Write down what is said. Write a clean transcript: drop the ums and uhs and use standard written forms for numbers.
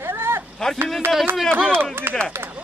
Karşılığında bunu mu yapıyorsunuz bize?